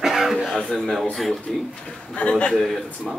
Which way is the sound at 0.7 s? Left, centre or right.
Centre.